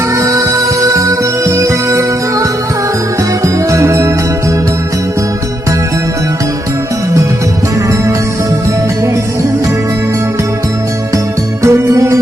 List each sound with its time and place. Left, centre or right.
0.2 s music: right
11.6 s music: right